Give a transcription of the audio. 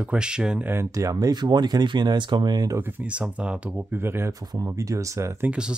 Question, and yeah, maybe if you want, you can leave me a nice comment or give me something up. That would be very helpful for my videos. Thank you so